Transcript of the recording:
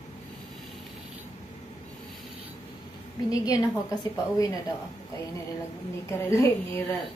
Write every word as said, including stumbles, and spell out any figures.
Binigyan ako kasi pauwi na daw ako kaya nilalag ni Karel nira.